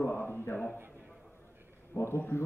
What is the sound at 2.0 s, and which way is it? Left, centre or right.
Speech, left.